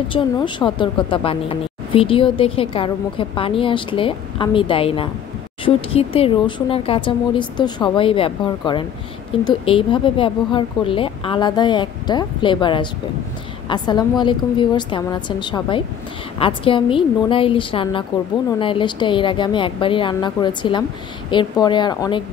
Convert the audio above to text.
জন্য সতর্কতা বাণী। ভিডিও দেখে কারো মুখে পানি আসলে আমি দায়ী না। শুটকিতে রসুন আর কাঁচামরিচ তো সবাই ব্যবহার করেন, কিন্তু এইভাবে ব্যবহার করলে আলাদাই একটা ফ্লেভার আসবে। আসসালামু আলাইকুম ভিউয়ার্স, কেমন আছেন সবাই? আজকে আমি নোনা ইলিশ রান্না করব। নোনা ইলিশটা এর আগে আমি একবারই রান্না করেছিলাম, এরপরে আর অনেক।